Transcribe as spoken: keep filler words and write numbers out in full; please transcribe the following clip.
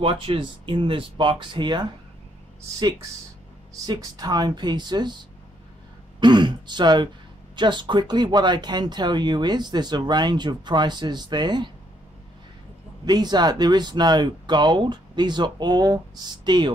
Watches in this box here, six, six timepieces. So just quickly, what I can tell you is there's a range of prices there. These are, there is no gold, these are all steel.